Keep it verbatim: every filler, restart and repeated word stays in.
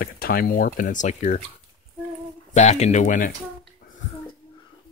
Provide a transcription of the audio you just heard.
Like a time warp, and it's like you're back into when it.